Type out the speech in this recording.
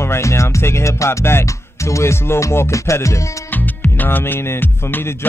Right now, I'm taking hip hop back to where it's a little more competitive. You know what I mean? And for me to drop